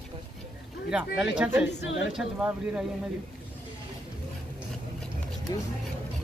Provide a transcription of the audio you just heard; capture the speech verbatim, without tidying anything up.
Mira, dale chance, dale chance, va a abrir ahí en medio.